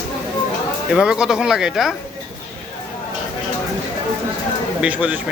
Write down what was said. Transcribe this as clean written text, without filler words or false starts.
এভাবে কতক্ষণ লাগে এটা? 20-25।